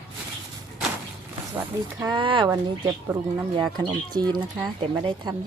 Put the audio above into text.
สวัสดีค่ะ วันนี้จะปรุงน้ำยาขนมจีนนะคะ แต่ไม่ได้ทำ